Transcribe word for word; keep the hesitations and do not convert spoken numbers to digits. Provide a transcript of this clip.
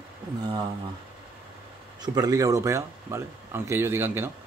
Una Superliga Europea, ¿vale? Aunque ellos digan que no.